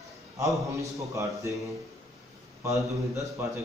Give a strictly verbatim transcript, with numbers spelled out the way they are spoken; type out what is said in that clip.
अब हम इसको काट देंगे, पाँच दूनी दस, पाँच।